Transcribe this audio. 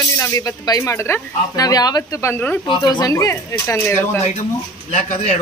ನಾವು ಇವತ್ತು ಬೈ ಮಾಡಿದ್ರೆ ನಾವು ಯಾವತ್ತು ಬಂದ್ರು 2000ಗೆ ರಿಟರ್ನ್ ಇರುತ್ತೆ. ಕೆಲವೊಂದು ಐಟಮು ಬ್ಲ್ಯಾಕ್ ಆದ್ರೆ.